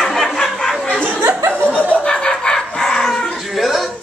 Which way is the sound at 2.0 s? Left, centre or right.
Left.